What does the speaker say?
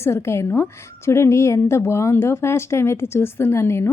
సొరకాయను. చూడండి ఎంత బాగుందో. ఫస్ట్ టైం అయితే చూస్తున్నాను నేను.